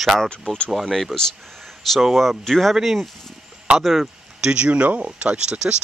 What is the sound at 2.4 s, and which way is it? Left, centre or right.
Speech, centre.